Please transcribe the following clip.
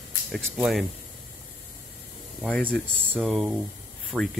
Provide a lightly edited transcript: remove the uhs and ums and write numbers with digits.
Explain. Why is it so freaking